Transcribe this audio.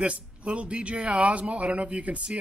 This little DJI Osmo, I don't know if you can see